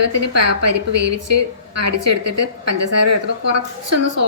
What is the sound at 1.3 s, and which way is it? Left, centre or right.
A woman's voice, right.